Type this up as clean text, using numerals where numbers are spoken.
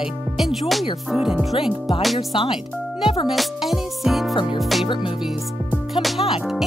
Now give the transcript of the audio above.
Enjoy your food and drink by your side. Never miss any scene from your favorite movies. Compact.